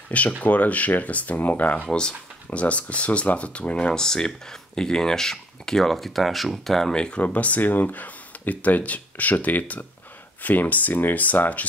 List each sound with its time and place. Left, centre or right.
0.4 s speech: left
1.9 s speech: centre
6.9 s speech: centre
7.2 s speech: left